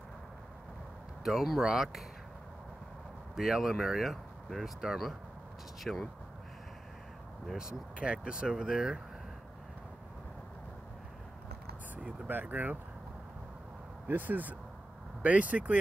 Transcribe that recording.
Dome Rock BLM area. There's Dharma, just chilling. There's some cactus over there. See in the background. This is basically